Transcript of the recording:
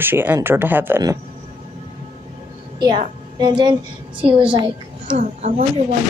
She entered heaven. Yeah, and then she was like, huh, I wonder why.